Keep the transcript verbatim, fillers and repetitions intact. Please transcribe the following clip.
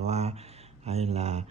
Loa hay là.